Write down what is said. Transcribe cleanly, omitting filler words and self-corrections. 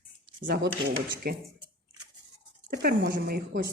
заготовочки. Тепер можемо їх ось.